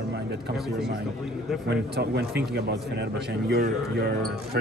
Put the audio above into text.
Mind that comes to your mind when thinking about Fenerbahçe and your